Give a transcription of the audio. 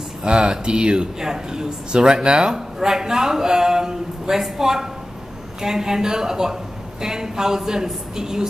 Ah, TEU. Yeah, TEUs. So right now? Right now, Westport can handle about 10,000 TEUs.